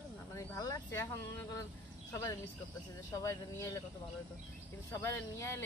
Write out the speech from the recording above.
মানে ভালো লাগছে। এখন মনে করেন সবাই মিস করতেছে যে সবাই নিয়ে এলে কত ভালো হতো, কিন্তু সবাই নিয়ে এলে।